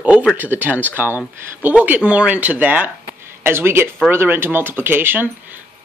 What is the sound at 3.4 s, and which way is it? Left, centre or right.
Speech, right.